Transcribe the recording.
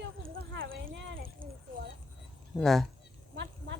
ผมก็หายไปแน่เนี่ยหนึ่งตัวแล้ว เหรอ มัดมัด